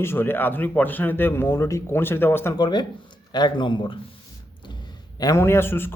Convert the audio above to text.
হলে আধুনিক পর্যায় সারণীতে মৌলটি কোন শ্রেণীতে অবস্থান করবে? 1 নম্বর। অ্যামোনিয়া শুষ্ক।